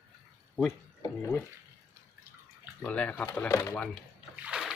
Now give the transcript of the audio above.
อุ้ยมีอุ้ย ตัวแรกครับตัวแรกของวัน